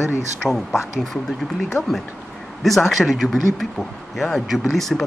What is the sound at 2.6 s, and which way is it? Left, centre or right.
Speech, centre.